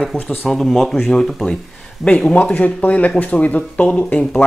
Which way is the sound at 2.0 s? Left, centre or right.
Left.